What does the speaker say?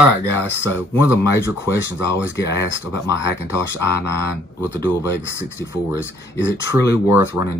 Alright guys, so one of the major questions I always get asked about my Hackintosh i9 with the Dual Vega 64 is it truly worth running